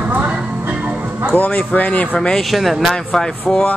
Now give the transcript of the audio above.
Call me for any information at 954.